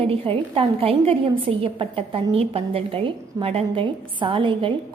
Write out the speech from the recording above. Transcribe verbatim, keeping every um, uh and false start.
அடிகள் தான் கைங்கரியம் செய்யப்பட்ட தண்ணீர் பந்தல்கள், மடங்கள், சாலைகள்.